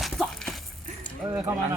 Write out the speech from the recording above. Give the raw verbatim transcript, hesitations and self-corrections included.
เออเข้ามา